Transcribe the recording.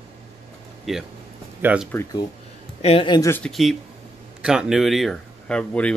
Yeah, you guys are pretty cool. And just to keep continuity, or however, what do you